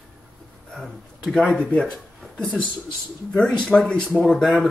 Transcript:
To guide the bit. This is very slightly smaller diameter.